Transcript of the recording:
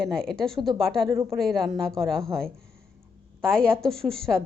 না, এটা শুধু বাটারের উপরেই রান্না করা হয়, তাই এত সুস্বাদু।